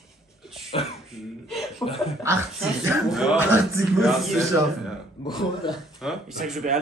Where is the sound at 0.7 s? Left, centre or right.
Centre.